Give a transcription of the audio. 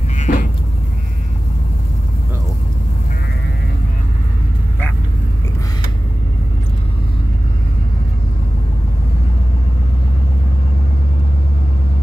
Uh-oh.